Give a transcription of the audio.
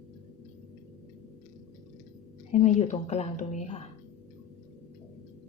ให้มาอยู่ตรงกลางตรงนี้ค่ะ